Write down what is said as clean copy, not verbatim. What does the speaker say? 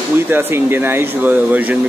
पूरी तरह से इंडियनाइज्ड वर्जन में।